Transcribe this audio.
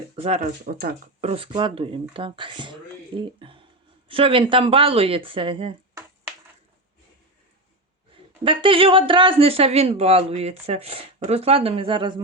Зараз отак розкладуємо, так. І що він там балується? Ге? Так ти ж його дразниш, а він балується. Розкладемо і зараз.